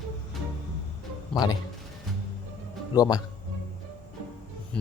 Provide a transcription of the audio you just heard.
มาเลย รวบมา